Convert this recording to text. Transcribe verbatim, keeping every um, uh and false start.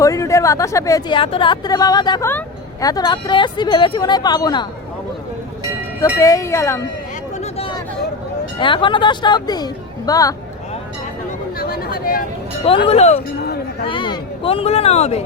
হরিণুটের বাতাসা পেয়েছি এত রাত্রে বাবা, দেখো এত রাত্রে এসেছি, ভেবেছি মনে হয় পাবো না, তো পেয়েই গেলাম। এখনো দশটা অবধি। বাহ, কোনগুলো কোনগুলো না হবে?